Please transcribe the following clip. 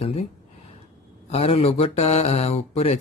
ଆର ଲୋଗୋଟା ଉପରେ।